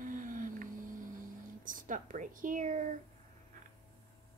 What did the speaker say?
Stop right here.